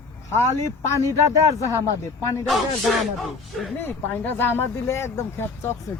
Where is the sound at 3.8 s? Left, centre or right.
Left.